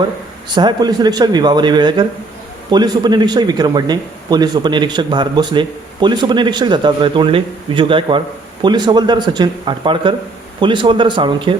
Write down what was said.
सहाय्यक पोलीस निरीक्षक विभावरी वेळेकर, पोलीस उपनिरीक्षक विक्रम वडणे, पोलीस उपनिरीक्षक भारत भोसले, पोलीस उपनिरीक्षक दत्तात्रय तोंडले, विजू गायकवाड, पोलीस हवालदार सचिन आटपाडकर, पोलीस हवालदार साळुंखे.